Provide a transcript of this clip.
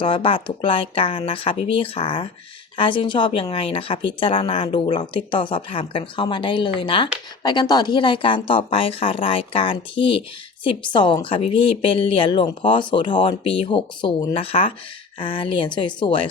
100 บาททุกรายการนะคะพี่ๆค่ะถ้าชื่นชอบยังไงนะคะ พิจารณาดูเราติดต่อสอบถามกันเข้ามาได้เลยนะ ไปกันต่อที่รายการต่อไปค่ะ รายการที่ 12 ค่ะพี่ๆเป็นเหรียญหลวงพ่อโสธรปี 60 นะคะ เหรียญสวยๆ